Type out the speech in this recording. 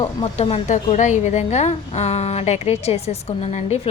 మొత్తం అంతా కూడా ఈ విధంగా డెకరేట్ చేసేసుకున్నానండి.